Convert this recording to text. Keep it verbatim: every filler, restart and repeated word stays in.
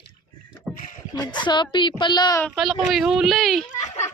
Nagsapi pala. Akala ko may huli.